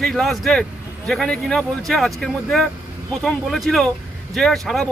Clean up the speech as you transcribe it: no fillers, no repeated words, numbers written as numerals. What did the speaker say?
সেই last date যেখানে কিনা বলছে আজকের মধ্যে, প্রথম বলেছিল যে সারা।